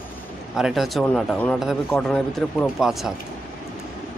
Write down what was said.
আর এটা হচ্ছে ওড়নাটা, ওড়নাটা থাকবে কটনের ভিতরে, পুরো 5 হাত।